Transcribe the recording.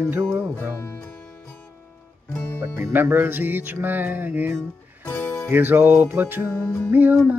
Into a room, but remembers each man in his old platoon. Me oh.